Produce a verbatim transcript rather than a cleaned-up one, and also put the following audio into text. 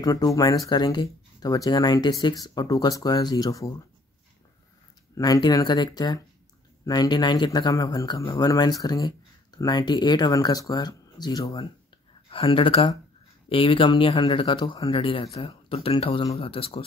में to minus करेंगे तो बचेगा नाइन्टी सिक्स और टू का square zero four. Ninety nine का देखते हैं, नाइन्टी नाइन कितना कम है, वन कम है, वन माइनस करेंगे तो नाइन्टी एट और वन का square zero one. Hundred का एक भी कम नहीं है, हंड्रेड का तो हंड्रेड ही रहता है, तो टेन थाउजेंड हो जाता है इसको।